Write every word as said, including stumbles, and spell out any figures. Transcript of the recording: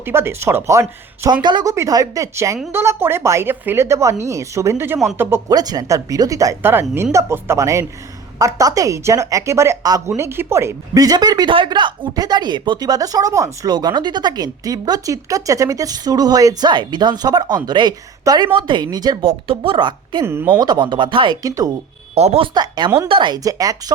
প্রতিবাদে সরব হন। সংখ্যালঘু বিধায়কদের চ্যাংদোলা করে বাইরে ফেলে দেওয়া নিয়ে শুভেন্দু যে মন্তব্য করেছিলেন, তার বিরোধিতায় তারা নিন্দা প্রস্তাব আনেন। আর তাতেই যেন একেবারে আগুনে ঘি পড়ে। বিজেপির বিধায়করা উঠে দাঁড়িয়ে প্রতিবাদে সরব হন, স্লোগানও দিতে থাকেন। তীব্র চিৎকার চেঁচামেচি শুরু হয়ে যায় বিধানসভার অন্দরে। তারই মধ্যেই নিজের বক্তব্য রাখেন মমতা বন্দ্যোপাধ্যায়। কিন্তু অবস্থা এমন দাঁড়ায় যে এক।